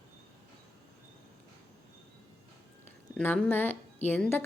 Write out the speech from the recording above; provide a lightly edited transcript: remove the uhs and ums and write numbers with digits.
நம்ம எந்த